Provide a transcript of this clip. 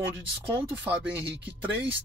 De desconto, Fábio Henrique 3,